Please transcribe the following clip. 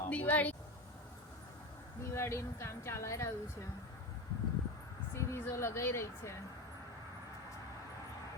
દિવાળીનું કામ ચાલાઈ રહ્યું છે, સિરીઝો લગાઈ રહી છે.